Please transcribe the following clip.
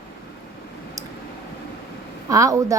ആ.